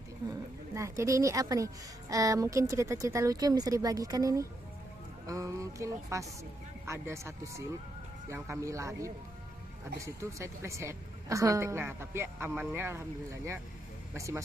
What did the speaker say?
Nah, jadi ini apa nih? Mungkin cerita-cerita lucu yang bisa dibagikan ini? Mungkin pas ada satu scene yang kami lari, habis itu saya terpleset pas one take. Nah, tapi amannya alhamdulillahnya masih masuk.